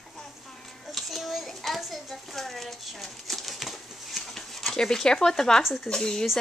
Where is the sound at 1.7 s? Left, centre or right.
Centre.